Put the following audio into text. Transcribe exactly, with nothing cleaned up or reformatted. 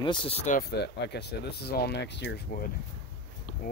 This is stuff that, like I said, this is all next year's wood.